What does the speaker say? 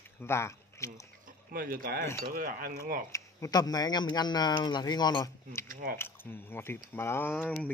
Và Ừ. Mà được cái là chỗ là ăn nó ngọt. Tầm này anh em mình ăn là thấy ngon rồi. Ừ, ngọt. Ừ, ngọt thịt mà nó.